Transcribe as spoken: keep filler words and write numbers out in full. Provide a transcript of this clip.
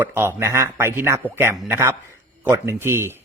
ดออกนะฮะ ไปที่หน้าโปรแกรมนะครับ กดหนึ่งที